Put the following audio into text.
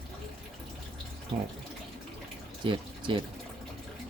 6 7 7